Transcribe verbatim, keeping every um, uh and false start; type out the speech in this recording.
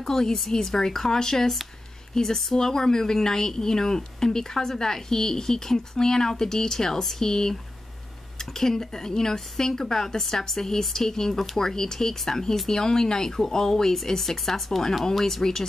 He's, he's very cautious. He's a slower moving knight, you know, and because of that, he, he can plan out the details. He can, you know, think about the steps that he's taking before he takes them. He's the only knight who always is successful and always reaches